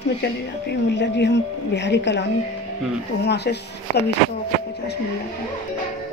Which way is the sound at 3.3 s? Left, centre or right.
Left.